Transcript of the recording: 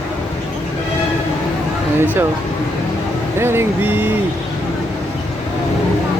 Ayan siya oh. Neneng B.